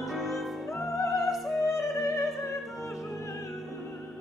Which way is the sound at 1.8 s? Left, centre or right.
Left.